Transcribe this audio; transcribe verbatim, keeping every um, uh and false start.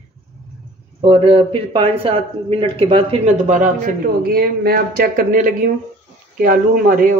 और फिर पाँच सात मिनट के बाद फिर मैं दोबारा आपसे हो गए हैं। मैं अब चेक करने लगी हूँ कि आलू हमारे।